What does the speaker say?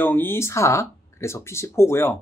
이 4, 그래서 PC4고요.